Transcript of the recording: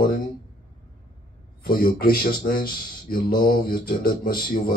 Morning for your graciousness, your love, your tender mercy over.